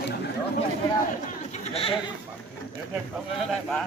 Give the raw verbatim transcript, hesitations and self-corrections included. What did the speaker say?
เดี๋ยวเด็กตรงเลยก็ได้ป๋า